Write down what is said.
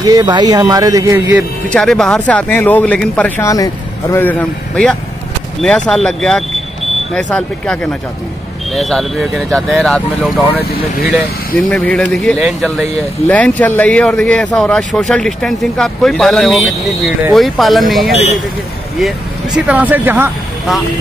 ये भाई हमारे देखिए, ये बेचारे बाहर से आते हैं लोग, लेकिन परेशान हैं। और मैं देख रहा हूँ भैया, नया साल लग गया, नए साल पे क्या कहना चाहते हैं? नए साल पे कहना चाहते हैं, रात में लॉकडाउन है, दिन में भीड़ है। दिन में भीड़ है, देखिए लाइन चल रही है, लाइन चल रही है। और देखिए ऐसा हो रहा है, सोशल डिस्टेंसिंग का कोई पालन नहीं है, कितनी भीड़ है, कोई पालन नहीं है। देखिए देखिए ये इसी तरह से जहाँ।